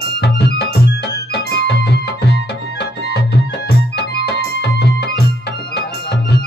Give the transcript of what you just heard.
(no speech)